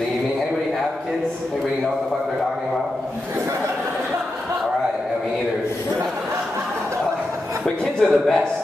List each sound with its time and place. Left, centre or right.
7.6 s a man's voice: centre